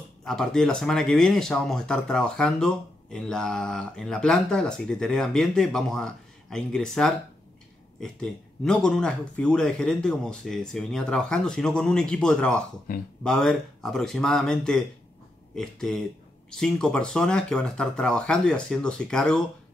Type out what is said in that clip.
A partir de la semana que viene ya vamos a estar trabajando en la planta, la Secretaría de Ambiente. Vamos a ingresar, no con una figura de gerente como se venía trabajando, sino con un equipo de trabajo. Va a haber aproximadamente 5 personas que van a estar trabajando y haciéndose cargo.